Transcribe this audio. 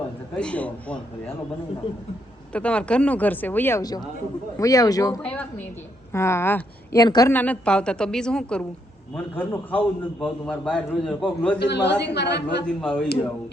કઈ દેવાનું, ફોન કરી, હાલો બનાવી નાખો. તો તમારા ઘરનું ઘર છે, વહી આવજો, વહી આવજો. હા, એને ઘરના નથી ભાવતા તો બીજું શું કરવું? મને ઘરનું ખાવું જ નથી ભાવતું, મારે બહાર રોજ કોક લોજિંગમાં રાખે, લોજિંગમાં વહી જાવું.